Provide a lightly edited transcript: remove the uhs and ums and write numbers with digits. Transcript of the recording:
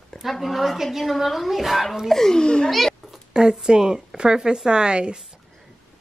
Ah, pues no, es que aquí nomás los miraron. Let's see. Perfect size.